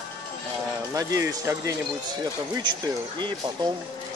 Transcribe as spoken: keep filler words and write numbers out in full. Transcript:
Надеюсь, я где-нибудь это вычитаю и потом.